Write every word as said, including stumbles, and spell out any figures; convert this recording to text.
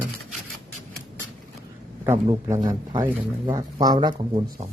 รับรู้พลังงานไพ่กันไหมว่าความรักของคุณสอง